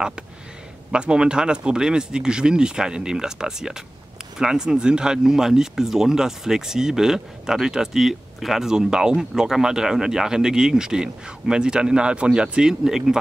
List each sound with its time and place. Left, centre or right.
0.9 s speech: right; by 8.6 s centre
8.6 s speech: centre